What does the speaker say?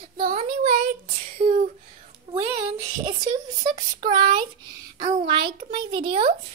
The only way to win is to subscribe and like my videos.